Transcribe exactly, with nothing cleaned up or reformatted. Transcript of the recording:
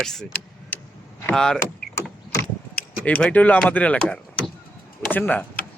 আসছে। আর এই ভাইটা হলো আমাদের এলাকার, বুঝছেন না?